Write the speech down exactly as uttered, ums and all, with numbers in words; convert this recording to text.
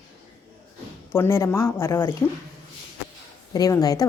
பொன்னிறமாக வர வரைக்கும் பெரிய வெங்காயத்தை.